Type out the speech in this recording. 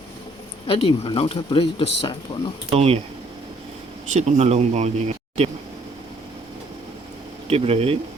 အဲ့ဒီမှာနောက်ထပ် break တစ်ဆက်ပေါ့နော်3ရယ်8နှလုံးပေါင်းခြင်း1 1 break။